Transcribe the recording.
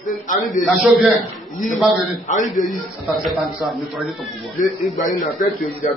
La chose vient. C'est pas venu. Ça neutralise ton pouvoir.